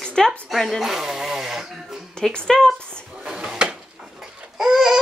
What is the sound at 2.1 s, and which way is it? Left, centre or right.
Speech, centre.